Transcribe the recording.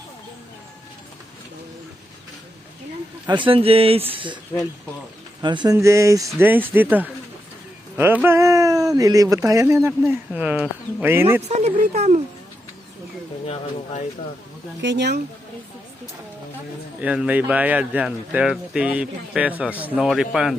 Alson Jace. 12 po. Alson Jace. Jace, dito. Aba, lilibot tayo ni anak na. Oh, mainit. Sa librita mo. Kanya kanu kaya ito. Kenyang? Yan, may bayad dyan. 30 pesos. No refund.